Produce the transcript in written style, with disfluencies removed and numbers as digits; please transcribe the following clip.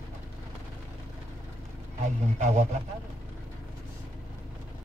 Hai un pago aplazado.